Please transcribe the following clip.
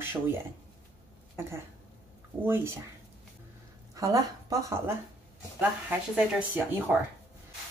收眼，看看，窝一下。好了，包好了，好了，还是在这儿醒一会儿。